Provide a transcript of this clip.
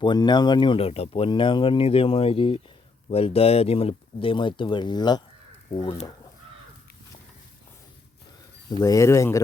പൊന്നാങ്കണ്ണി ഉണ്ട് കേട്ടോ. പൊന്നാങ്കണ്ണി ഇതേമാതിരി വലുതായ ഇതേമാതിരത്തെ വെള്ള പൂവുണ്ടാവും. വേര് ഭയങ്കര.